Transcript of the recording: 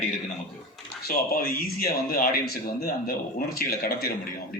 இருக்கு நமக்கு. ஸோ அப்போ அது ஈஸியாக வந்து ஆடியன்ஸுக்கு வந்து அந்த உணர்ச்சிகளை கடத்திட முடியும் அப்படின்னு.